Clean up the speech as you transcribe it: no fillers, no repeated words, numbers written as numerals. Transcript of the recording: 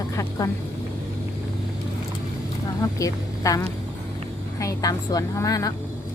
คักๆก่อน เราเก็บตาม ให้ตามสวนเข้ามาเนาะ